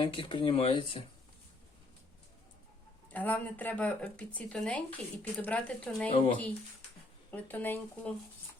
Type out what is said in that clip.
Тоненьких приймається. Головне, треба під ці тоненькі і підобрати тоненьку.